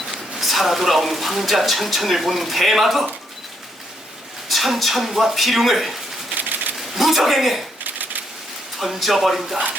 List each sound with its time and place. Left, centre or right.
0.1 s speech: centre
4.4 s speech: centre
6.3 s a sound: right
6.7 s a man's voice: centre
7.9 s a sound: right
8.8 s speech: centre